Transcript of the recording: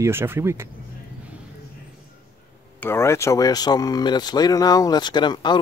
Videos every week. Alright, so we're some minutes later now. Let's get them out.